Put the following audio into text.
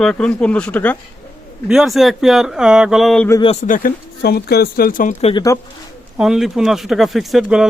ক্রয় করুন 1500 টাকা। বিয়ার্সে এক পেয়ার গলালাল বেবি আছে, দেখেন চমৎকার স্টাইল, চমৎকার get up, only 1500 টাকা ফিক্সড গলা।